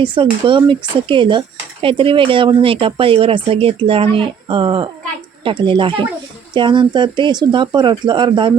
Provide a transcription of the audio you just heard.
सगळं मिक्स केलं, काहीतरी वेगळं म्हणून एका पळीवर असं घेतलं आणि टाकलेलं आहे. त्यानंतर ते सुद्धा परतलं अर्धा.